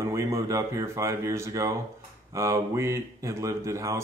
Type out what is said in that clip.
When we moved up here 5 years ago, we had lived at house.